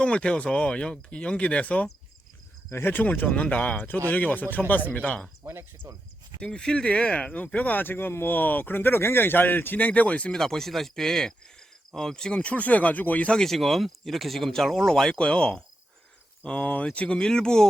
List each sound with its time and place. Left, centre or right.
0.0 s speech: left
2.8 s speech: left
3.1 s speech: left
5.4 s speech: right
6.4 s speech: centre
10.3 s speech: centre; by 13.2 s left
13.2 s speech: centre